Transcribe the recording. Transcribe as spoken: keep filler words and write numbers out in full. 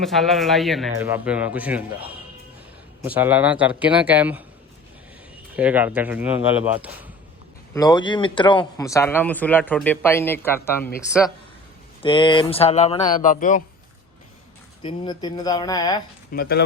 مصالحہ رلائی جاندا یار بابے، میں کچھ نہیں ہوندا۔ مصالحہ نا کر کے نا قائم، فیر کردے ہاں تہاڈے نال گل بات۔ لو جی مترو، مصالحہ مسولا تہاڈے بھائی نے کرتا مکس تے مصالحہ بنایا بابیو تن تن دا بنایا مطلب۔